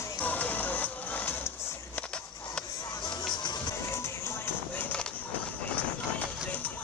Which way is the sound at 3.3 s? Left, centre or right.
Left.